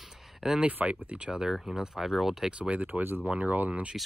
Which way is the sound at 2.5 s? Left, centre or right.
Right.